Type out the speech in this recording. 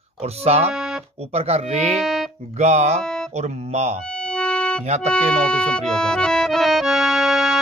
और सा, ऊपर का रे, गा और मा, यहां तक के नोट इसमें प्रयोग होंगे।